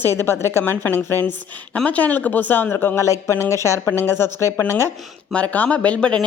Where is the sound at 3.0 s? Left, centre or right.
Left.